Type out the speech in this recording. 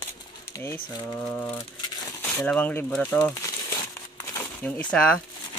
Okay, so dalawang libro to. Yung isa,